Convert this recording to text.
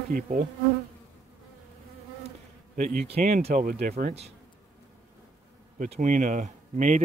People that you can tell the difference between a made